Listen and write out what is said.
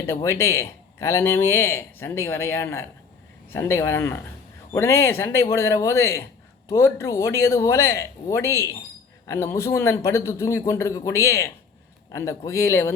கிட்ட போயிட்டு காலநேமியே சண்டைக்கு வரையான்னார். சண்டைக்கு வரேன்னா உடனே சண்டை போடுகிற போது தோற்று ஓடியது போல ஓடி அந்த முசுகுந்தன் படுத்து தூங்கி கொண்டிருக்கக்கூடிய அந்த குகையிலே வந்து.